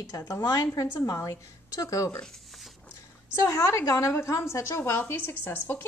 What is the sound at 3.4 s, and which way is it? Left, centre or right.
A woman's voice, left.